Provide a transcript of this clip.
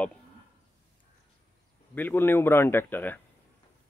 आप, बिल्कुल new brand tractor है।